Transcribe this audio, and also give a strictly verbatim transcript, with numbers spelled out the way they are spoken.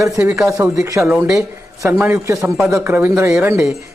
सेविका सौ दीक्षा लोंढे, सन्मानयुक्त संपादक रवींद्र एरंडे.